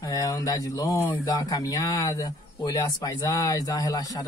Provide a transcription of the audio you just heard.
Andar de longo, dar uma caminhada, olhar as paisagens, dar uma relaxada.